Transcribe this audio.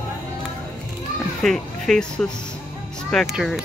A faceless specter.